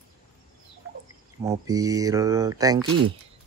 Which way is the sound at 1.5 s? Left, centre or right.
Centre.